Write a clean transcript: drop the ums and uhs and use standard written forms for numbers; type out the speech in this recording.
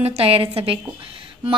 ತಯಾರಿಸಬೇಕು.